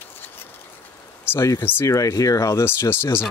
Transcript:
So you can see right here how this just isn't